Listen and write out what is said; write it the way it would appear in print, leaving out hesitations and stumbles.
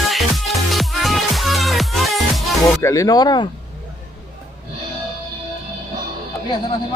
Oh, Kak Lena dah. Habis sana.